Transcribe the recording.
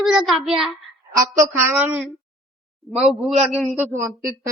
બધા કાપ્યા. આ તો ખાવાનું બહુ ભૂખ લાગી, હું તો શાંતિ.